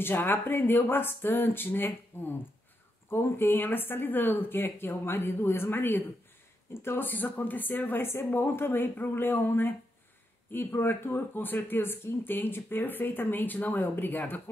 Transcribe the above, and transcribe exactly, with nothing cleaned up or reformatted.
Já aprendeu bastante, né, com, com quem ela está lidando, que é, que é o marido, o ex-marido. Então, se isso acontecer, vai ser bom também para o Leon, né? E para o Arthur, com certeza que entende perfeitamente, não é obrigado a